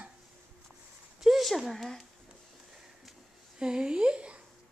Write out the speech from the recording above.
这是什么？哎。